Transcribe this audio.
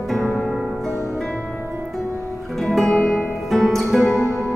(no speech)